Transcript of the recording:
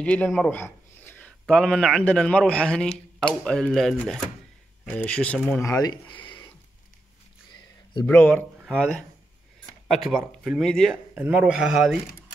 نجي للمروحة. طالما ان عندنا المروحة هني أو شو يسمونها هذه، ال blower هذا أكبر في الميديا، المروحة هذه.